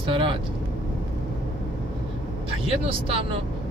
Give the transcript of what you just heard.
Radi? Pa jednostavno.